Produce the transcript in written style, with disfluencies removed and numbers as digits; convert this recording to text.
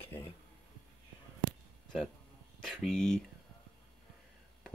Okay. Is that